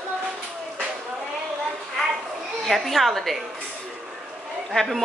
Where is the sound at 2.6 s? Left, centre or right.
Centre.